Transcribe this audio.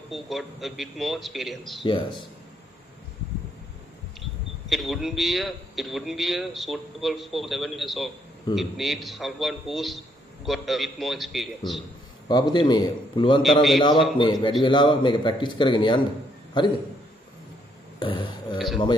Who got a bit more experience. Yes. It wouldn't be a suitable for 7 years old. It needs someone who's got a bit more experience. ඔයා පුතේ මේ පුළුවන් තරම් වෙලාවක් මේ වැඩි වෙලාවක් මේක ප්‍රැක්ටිස් කරගෙන යන්න. හරිද? මම.